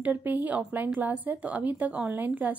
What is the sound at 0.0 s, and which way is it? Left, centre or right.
Speech, right.